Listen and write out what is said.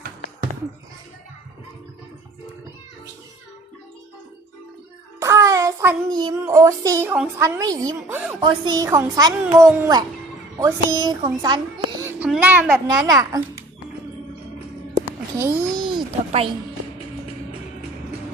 ถ้าฉันยิ้ม OC ของฉันไม่ยิ้ม OC ของฉันงงแหละ OC ของฉันทำหน้าแบบนั้นอ่ะ โอเค ต่อไป